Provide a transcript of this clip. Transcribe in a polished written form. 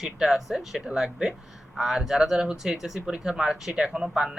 আছে সেটা লাগবে। আর যারা যারা হচ্ছে এইচএসসি পরীক্ষার মার্কশিট এখনো পান।